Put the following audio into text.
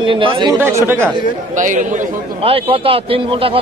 5 ফুলটা 100 টাকা। ভাই কত? 3 ফুলটা।